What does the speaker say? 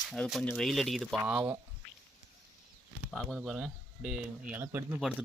அது கொஞ்சம் வெயில் அடிக்குது பாவம். பார்க்க வந்து பாருங்கள், அப்படியே இழப்பு எடுத்துன்னு படுத்துட்டு.